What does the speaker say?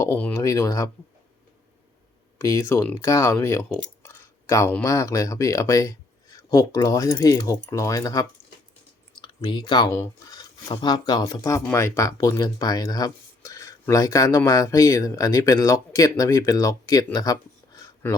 องค์นะพี่ดูนะครับ ปี09นะพี่โอ้โห เก่ามากเลยครับพี่เอาไป600นะพี่600นะครับ มีเก่า สภาพเก่าสภาพใหม่ปะปนกันไปนะครับ รายการต่อมาพี่อันนี้เป็นล็อกเก็ตนะพี่เป็นล็อกเก็ตนะครับ